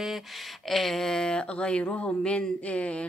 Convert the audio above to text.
وغيرهم من.